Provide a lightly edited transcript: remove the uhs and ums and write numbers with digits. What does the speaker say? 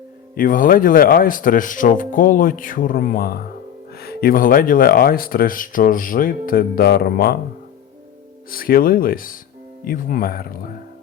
І вгледіли айстри, що вколо тюрма, і вгледіли айстри, що жити дарма, схилились і вмерли.